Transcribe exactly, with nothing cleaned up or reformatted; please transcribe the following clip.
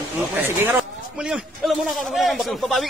Okay. Sige ngarud. Muli, alam mo na, alam mo na, baka babawi.